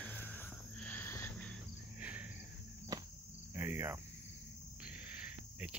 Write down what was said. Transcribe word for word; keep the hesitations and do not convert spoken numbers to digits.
There you go. It